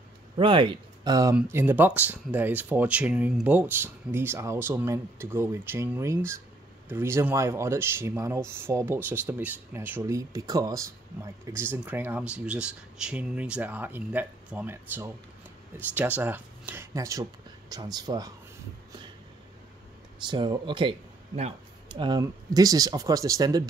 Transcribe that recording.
Right, in the box there is 4 chainring bolts. These are also meant to go with chainrings. The reason why I've ordered Shimano 4-bolt system is naturally because my existing crank arms uses chainrings that are in that format, so it's just a natural transfer. So okay, now this is of course the standard.